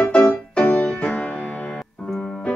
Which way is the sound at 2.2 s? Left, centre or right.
Left.